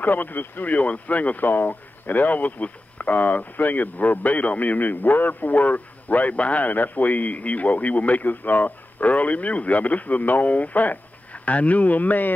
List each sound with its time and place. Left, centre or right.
0.0 s speech: left